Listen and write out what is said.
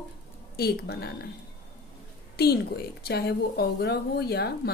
एक बनाना है, 3 को एक, चाहे वो अवग्रह हो या।